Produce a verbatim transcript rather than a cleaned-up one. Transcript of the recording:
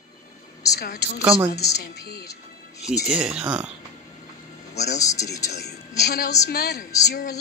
Scar told us about the stampede. He did, huh? What else did he tell you? What else matters? You're